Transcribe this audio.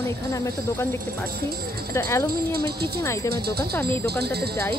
এখানে আমি একটা দোকান দেখতে পাচ্ছি, এটা অ্যালুমিনিয়ামের কিচেন আইটেমের দোকান। তো আমি এই দোকানটাতে যাই।